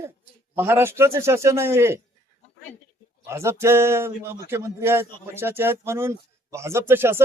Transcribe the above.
महाराष्ट्राचे शासन आहे हे. भाजपचे मुख्यमंत्री आहेत, पक्षाचे आहेत, म्हणून भाजपचं शासन.